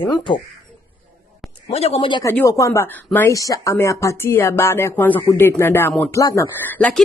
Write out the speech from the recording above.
Mpo moja kwa moja akajua kwamba maisha ameyapatia baada ya kuanza kudate na Diamond Platnumz, lakini.